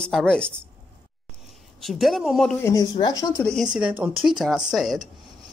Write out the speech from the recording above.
Arrest. Chief Dele Momodu, in his reaction to the incident on Twitter, said,